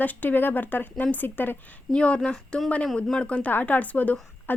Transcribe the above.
ಆದಷ್ಟು ಬೇಗ ಬರ್ತಾರೆ, ನಮ್ಗೆ ಸಿಗ್ತಾರೆ. ನೀವು ಅವ್ರನ್ನ ತುಂಬಾ ಮುದ್ದು ಮಾಡ್ಕೊತ ಆಟ ಆಡಿಸ್ಬೋದು.